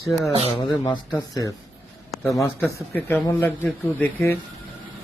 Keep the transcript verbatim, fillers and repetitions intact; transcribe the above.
আচ্ছা, আমাদের master chef. তা মাস্টার শেফকে কেমন লাগছে একটু দেখে।